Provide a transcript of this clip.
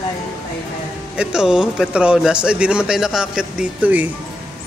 Ito, Petronas. Ay, di naman tayo nakakit dito eh.